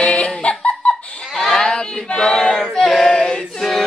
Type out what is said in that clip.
Happy birthday to.